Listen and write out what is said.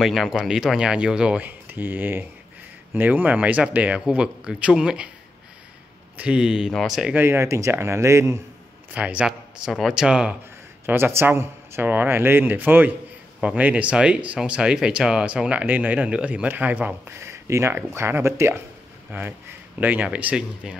Mình làm quản lý tòa nhà nhiều rồi thì nếu mà máy giặt để ở khu vực chung ấy thì nó sẽ gây ra tình trạng là lên phải giặt, sau đó chờ cho giặt xong, sau đó lại lên để phơi hoặc lên để sấy, xong sấy phải chờ, xong lại lên lấy lần nữa thì mất hai vòng, đi lại cũng khá là bất tiện. Đấy. Đây nhà vệ sinh thì.